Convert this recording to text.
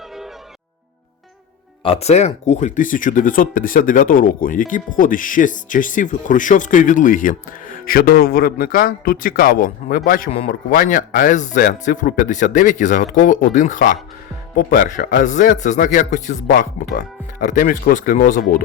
А це кухоль 1959 року, який походить ще з часів Хрущовської відлиги. Щодо виробника, тут цікаво, ми бачимо маркування АСЗ, цифру 59 і загадкове 1Х. По-перше, АСЗ – це знак якості з Бахмута, Артемівського скляного заводу.